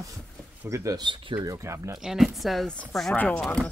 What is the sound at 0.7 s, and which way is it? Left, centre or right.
Speech, right.